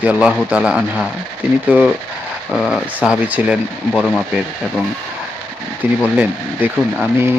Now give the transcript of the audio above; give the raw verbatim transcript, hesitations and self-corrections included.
আল্লাহ তালা আনহা, তিনি তো সাহাবী ছিলেন বড় মাপের, এবং তিনি বললেন, দেখুন, আমি।